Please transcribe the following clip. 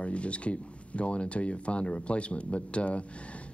You just keep going until you find a replacement. But